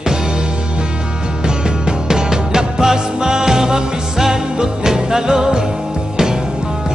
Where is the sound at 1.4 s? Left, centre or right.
Right.